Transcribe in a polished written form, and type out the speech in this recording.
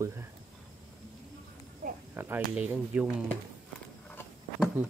ពឹសអត់ឲ្យលេងហ្នឹងយំ។